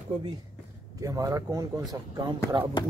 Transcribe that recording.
को भी कि हमारा कौन कौन सा काम ख़राब।